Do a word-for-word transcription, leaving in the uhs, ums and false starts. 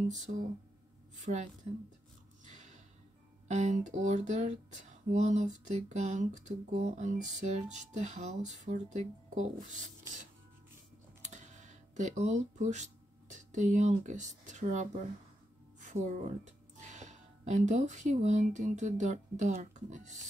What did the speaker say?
So frightened, and ordered one of the gang to go and search the house for the ghost. They all pushed the youngest robber forward, and off he went into the darkness.